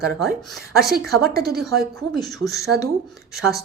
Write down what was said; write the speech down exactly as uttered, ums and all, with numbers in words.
হয়। আর সেই খাবারটা যদি হয় খুবই সুস্বাদু, স্বাস্থ্য।